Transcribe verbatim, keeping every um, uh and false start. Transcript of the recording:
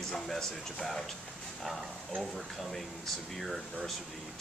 Message about uh, overcoming severe adversity.